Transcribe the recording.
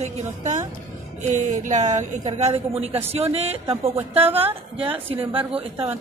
Que no está, la encargada de comunicaciones tampoco estaba, ya, sin embargo estaban.